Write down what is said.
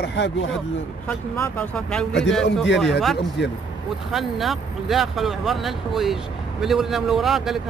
مرحبا بواحد. دخلت المطار وصافي مع الوليدات. هذه الام ديالي، هذه الام ديالي. ودخلنا لداخل وعبرنا الحوايج، ملي وريناهم الأوراق قال لك.